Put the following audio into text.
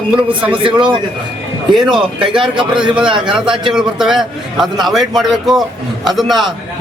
ಮೂಲಭೂತ ಸಮಸ್ಯೆಗಳು ಏನು ಕೈಗಾರಿಕಾ ಪ್ರದೇಶದ ಘನತ್ಯಾಜ್ಯಗಳು ಬರ್ತವೆ, ಅದನ್ನು ಅವಾಯ್ಡ್ ಮಾಡಬೇಕು. ಅದನ್ನು.